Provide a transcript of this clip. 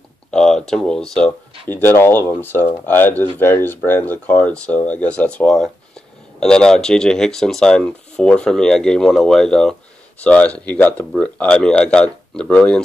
Timberwolves. So he did all of them. So I had his various brands of cards. So I guess that's why. And then J.J. Hickson signed 4 for me. I gave one away though. So he got the I got the Brilliant.